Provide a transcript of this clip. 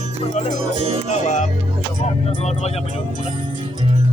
เราเรียกว่า เราอย่าไปอยู่นะ